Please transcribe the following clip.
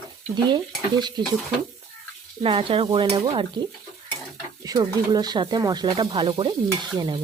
দিয়ে বেশ কিছুক্ষণ নাড়াচাড়া করে নেব আর কি, সবজিগুলোর সাথে মশলাটা ভালো করে মিশিয়ে নেব।